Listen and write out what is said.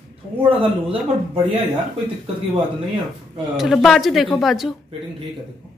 थोड़ा सा लूज है पर बढ़िया यार, कोई दिक्कत की बात नहीं है। चलो बाजू देखो, बाजू फिटिंग ठीक है देखो।